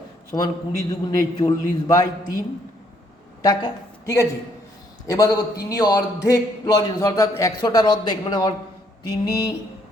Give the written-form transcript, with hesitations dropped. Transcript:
সমান 20 দুগুণে 40 বাই 3 টাকা, ঠিক আছে। এবার দেখো তিনি অর্ধেক লজেন্স, অর্থাৎ 100টার অর্ধেক, মানে তিনি।